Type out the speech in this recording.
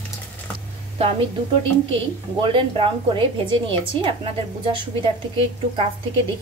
তো আমি দুটো ডিমকেই গোল্ডেন ব্রাউন করে ভেজে নিয়েছি। আপনাদের বোঝার সুবিধার থেকে একটু কাছ থেকে।